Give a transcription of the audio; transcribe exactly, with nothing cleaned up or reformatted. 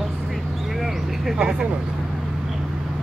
すぐ行くつもりなのに。あ、そうなんだ。